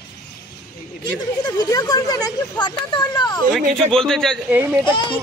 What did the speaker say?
কি তুমি শুধু ভিডিও করবে নাকি ফটো তোলো? তুমি কিছু বলতে চাই? এই মেয়েটা।